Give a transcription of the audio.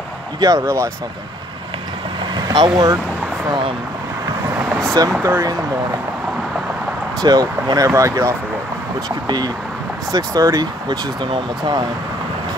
You got to realize something. I work from 7:30 in the morning till whenever I get off of work, which could be 6:30, which is the normal time.